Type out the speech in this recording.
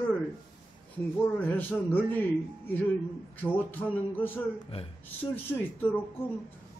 홍보를 해서 널리 이런 좋다는 것을 쓸 수 있도록끔.